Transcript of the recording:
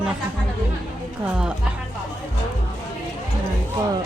นะคะ ก็ งานก็